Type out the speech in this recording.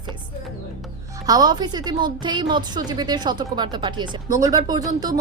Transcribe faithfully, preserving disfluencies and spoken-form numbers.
Office. হাওয়া office ইতিমধ্যেই মৎস্যজীবীদের সতর্কবার্তা পাঠিয়েছে। মঙ্গলবার পর্যন্ত।